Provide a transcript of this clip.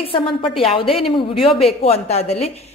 ಸಂಬಂಧಪಟ್ಟ ಯಾವುದೇ ನಿಮಗೆ ವಿಡಿಯೋ ಬೇಕು ಅಂತ ಆದಲ್ಲಿ.